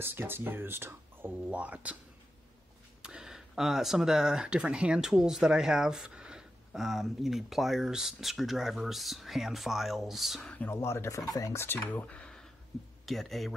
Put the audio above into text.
This gets used a lot. Some of the different hand tools that I have. You need pliers, screwdrivers, hand files, a lot of different things to get a